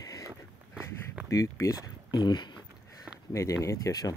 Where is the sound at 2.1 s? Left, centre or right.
Left.